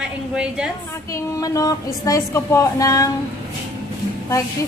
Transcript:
Ingredients. Ang aking manok, slice ko po ng tag.